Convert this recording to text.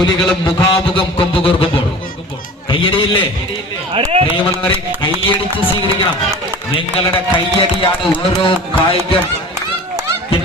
പുലികളും മുഖാമുഖം കൊമ്പുകോർക്കുമ്പോൾ കയ്യടിയില്ലേ? പ്രിയമുള്ളവരെ, കയ്യടിച്ച് സ്വീകരിക്കണം. നിങ്ങളുടെ കയ്യടിയാണ് ഓരോ കായിക.